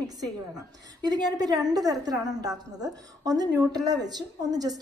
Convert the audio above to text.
Mix ചെയ്യുകയാണ്. ഇത് ഞാനിപ്പോൾ രണ്ട് തരത്തിലാണ് ഉണ്ടാക്കുന്നത്. ഒന്ന് ന്യൂട്ടെല്ല വെച്ചും ഒന്ന് ജസ്റ്റ്